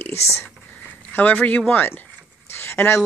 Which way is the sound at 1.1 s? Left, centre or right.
Left.